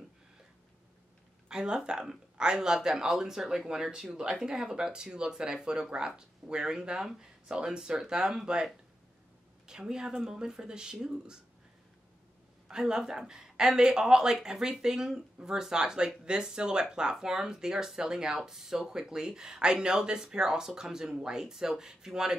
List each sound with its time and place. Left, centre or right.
1.5 s speech: centre
9.7 s speech: centre
12.6 s speech: centre